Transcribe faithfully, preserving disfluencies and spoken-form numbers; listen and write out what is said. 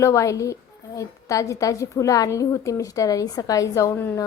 फुलं वाहिली, ताजी ताजी फुलं आणली होती मिस्टरांनी सकाळी जाऊन.